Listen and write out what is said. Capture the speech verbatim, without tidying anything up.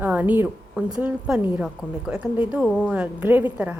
ನೀರು, ಒಂದು ಸ್ವಲ್ಪ ನೀರು ಹಾಕ್ಕೊಬೇಕು, ಯಾಕಂದರೆ ಇದು ಗ್ರೇವಿ ಥರ.